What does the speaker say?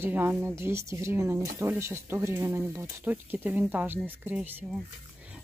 Деревянные, 200 гривен они стоили, сейчас 100 гривен они будут стоить. Какие-то винтажные, скорее всего.